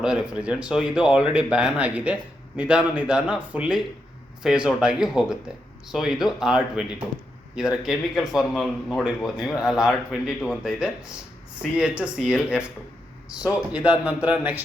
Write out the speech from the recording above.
Refrigerant. So ಇದು already ban ಆಗಿದೆ. ನಿಧಾನ ನಿಧಾನ fully face out ಆಗಿ ಹೋಗುತ್ತೆ. ಸೊ ಇದು R22. ಇದರ ಕೆಮಿಕಲ್ ಫಾರ್ಮುಲಾ ನೋಡಿರ್ಬೋದು ನೀವು ಅಲ್ಲಿ, R22 ಅಂತ ಇದೆ, CHClF2. So ಇದಾದ ನಂತರ ನೆಕ್ಸ್ಟ್.